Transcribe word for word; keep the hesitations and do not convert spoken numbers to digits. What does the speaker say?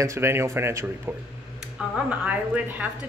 Annual financial report. Um, I would have to